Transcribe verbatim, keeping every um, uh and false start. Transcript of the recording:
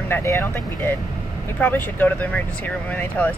That day. I don't think we did. We probably should go to the emergency room when they tell us.